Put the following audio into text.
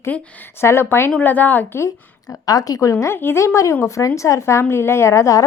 பயனுள்ளதாக ஆக்கிக்கொள்ளுங்க. இதே மாதிரி உங்கள் ஃப்ரெண்ட்ஸ் ஆர் ஃபேமிலியில் யாராவது.